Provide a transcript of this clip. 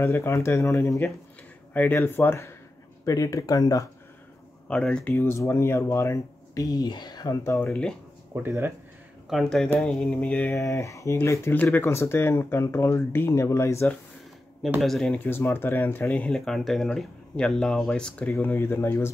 ಆದರೆ ಕಾಣ್ತಾ ಇದೆ ನೋಡಿ ನಿಮಗೆ, ideal for paediatric and adult use, 1 year warranty ಅಂತ ಅವರಿಲ್ಲಿ ಕೊಟ್ಟಿದ್ದಾರೆ. ಕಾಣ್ತಾ ಇದೆ. ಈ ನಿಮಗೆ ಈಗಲೇ ತಿಳಿದಿರಬೇಕು ಅನಿಸುತ್ತೆ, control D nebuliser ಏನಕ್ಕೆ ಯೂಸ್ ಮಾಡ್ತಾರೆ ಅಂಥೇಳಿ ಇಲ್ಲಿ ಕಾಣ್ತಾ ಇದೆ ನೋಡಿ. ಎಲ್ಲ ವಯಸ್ಕರಿಗೂ ಇದನ್ನು ಯೂಸ್.